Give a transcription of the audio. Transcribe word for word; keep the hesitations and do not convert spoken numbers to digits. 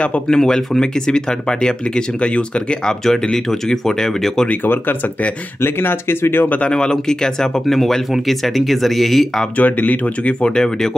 आप अपने mobile phone में किसी भी third party application का यूज करके आप जो है डिलीट हो चुकी फोटो या वीडियो को रिकवर कर सकते हैं। लेकिन आज के इस वीडियो में बताने वाला हूं कि कैसे आप अपने मोबाइल फोन की सेटिंग के जरिए ही आप जो है डिलीट हो चुकी फोटो या वीडियो को।